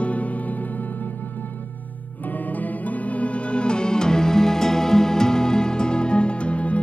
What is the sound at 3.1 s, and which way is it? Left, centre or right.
Music, left.